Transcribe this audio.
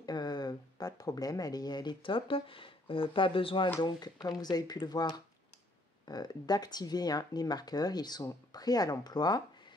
Pas de problème, elle est top. Pas besoin donc, comme vous avez pu le voir, d'activer, hein, les marqueurs, ils sont prêts à l'emploi.